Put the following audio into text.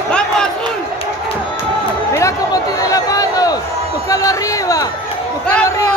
¡Vamos, azul! Mirá cómo tiene la mano. Búscalo arriba. Búscalo arriba.